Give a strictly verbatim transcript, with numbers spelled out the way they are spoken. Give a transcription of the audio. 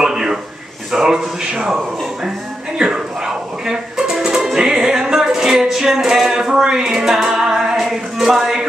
You, he's the host of the show, man. And you're the butthole, okay? In the kitchen every night, Mike.